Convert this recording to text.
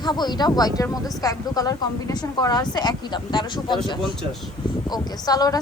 খাবো এটা হোয়াইটের মধ্যে sky blue colour combination করা আছে, একই দাম 1350। 1350। ওকে, সালোয়ার।